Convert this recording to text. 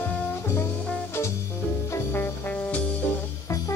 (no speech)